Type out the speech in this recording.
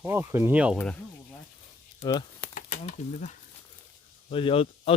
โอ้ขึ้นเหี่ยวพุ่นนะ เออ เอาขึ้นไปซะ เออสิเอา